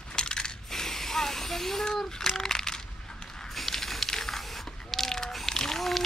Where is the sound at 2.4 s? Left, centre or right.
Centre.